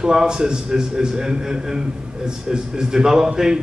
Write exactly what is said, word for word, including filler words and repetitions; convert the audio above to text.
Class is, is, is, in, in, in, is, is, is developing.